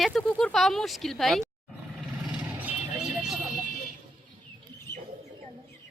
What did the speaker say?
এত কুকুর পাওয়া মুশকিল ভাই।